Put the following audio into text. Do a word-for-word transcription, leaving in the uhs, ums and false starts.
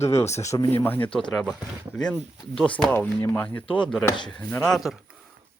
Дивився, що мені магніто треба. Він дослав мені магніто, до речі, генератор.